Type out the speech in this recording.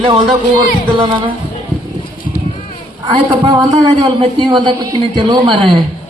ಇಲ್ಲೇ ಹೊಲ್ದಾಗ ಹೋಗಿ ಬರ್ತಿದ್ದಿಲ್ಲ ನಾನು. ಆಯ್ತಪ್ಪ, ಹೊಲ್ದಾಗ ಅದೀವಲ್ಲ, ಮತ್ತೆ ನೀನು ಹೊಲ್ದಾಗ ಹೋಗ್ತೀನಿ ಅಂತೀಯಲ್ಲೋ ಮಾರಾಯ.